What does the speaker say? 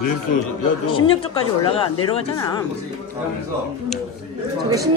16조까지 올라가 내려가잖아. 저게.